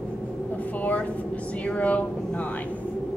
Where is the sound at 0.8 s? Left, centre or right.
Left.